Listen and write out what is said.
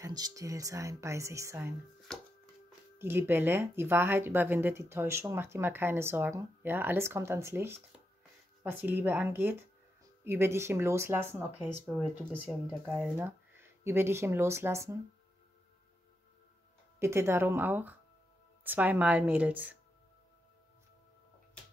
Ganz still sein, bei sich sein. Die Libelle, die Wahrheit überwindet die Täuschung, mach dir mal keine Sorgen. Ja, alles kommt ans Licht, was die Liebe angeht. Übe dich im Loslassen. Okay, Spirit, du bist ja wieder geil, ne? Übe dich im Loslassen. Bitte darum auch. Zweimal, Mädels.